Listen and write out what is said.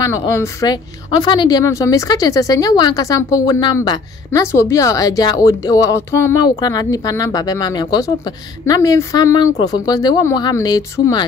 No ɔmfrɛ, ɔmfa ne deɛ ma me. So mesika kyerɛ sɛ nyɛ wo ankasa mpo wo number na sɛ obi a agya ɔtɔn ma wo koraa na ade nipa number bɛma me, because wopɛ na memfa ma nkurɔfoɔ, because the way ɔmo ha me no ɛyɛ too much.